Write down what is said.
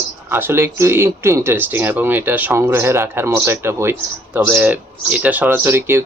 আসলে একটু একটু ইন্টারেস্টিং এবং এটা সংগ্রহে রাখার মতো একটা বই। তবে এটা সরাসরি কেউ